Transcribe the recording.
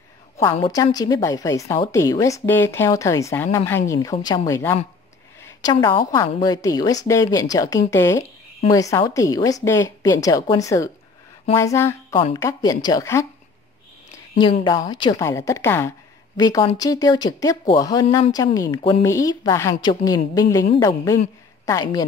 Khoảng 197,6 tỷ USD theo thời giá năm 2015. Trong đó khoảng 10 tỷ USD viện trợ kinh tế, 16 tỷ USD viện trợ quân sự. Ngoài ra còn các viện trợ khác. Nhưng đó chưa phải là tất cả, vì còn chi tiêu trực tiếp của hơn 500.000 quân Mỹ và hàng chục nghìn binh lính đồng minh tại miền.